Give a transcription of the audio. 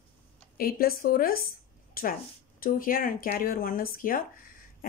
8 plus 4 is 12. 2 here and carry over 1 is here.